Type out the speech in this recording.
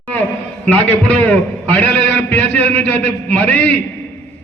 నాకు ఎప్పుడు ఐడియా లేదు, కానీ పిఎస్సి నుంచి అయితే మరీ.